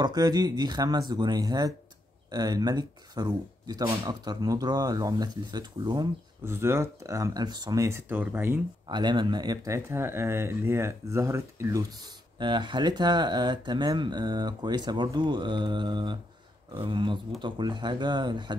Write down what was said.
الورقية دي 5 جنيهات الملك فاروق. دي طبعا أكتر ندرة العملات اللي فاتت كلهم. أصدرت عام 1946. علامة المائية بتاعتها اللي هي زهرة اللوتس. حالتها تمام، كويسة برضو، مظبوطة كل حاجة لحد.